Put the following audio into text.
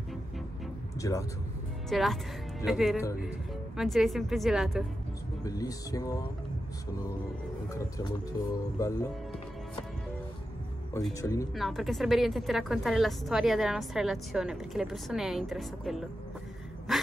Gelato. Gelato, è vero. Tutta la vita. Mangerei sempre gelato. Sono bellissimo, sono un carattere molto bello. Ho i ricciolini? No, perché sarebbe divertente raccontare la storia della nostra relazione, perché le persone interessa quello.